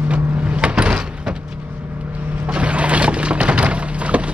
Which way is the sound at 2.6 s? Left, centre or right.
Right.